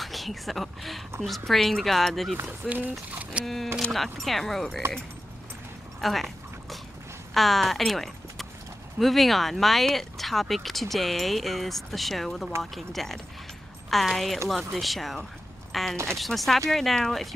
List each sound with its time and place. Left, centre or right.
0.0 s speech: centre
2.7 s speech: right
3.4 s speech: centre
5.9 s a sound: centre
7.3 s speech: centre